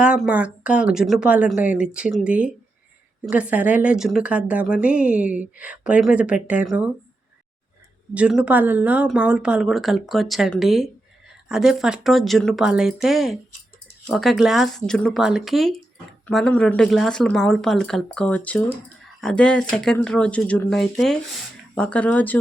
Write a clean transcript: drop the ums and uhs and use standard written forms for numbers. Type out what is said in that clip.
మా అక్క జున్ను పాలు ఉన్నాయని ఇచ్చింది. ఇంకా సరేలే జున్ను కాద్దామని పొయ్యి మీద పెట్టాను. జున్ను పాలల్లో మామూలు పాలు కూడా కలుపుకోవచ్చండి. అదే ఫస్ట్ రోజు జున్ను పాలు అయితే ఒక గ్లాస్ జున్ను పాలకి మనం 2 గ్లాసులు మామూలు పాలు కలుపుకోవచ్చు. అదే సెకండ్ రోజు జున్ను అయితే ఒకరోజు.